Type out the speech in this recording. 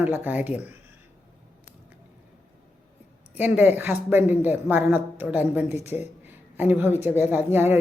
കാര്യം, എന്റെ ഹസ്ബൻഡിന്റെ മരണത്തോടനുബന്ധിച്ച് അനുഭവിച്ച വേദന, അത് ഞാൻ.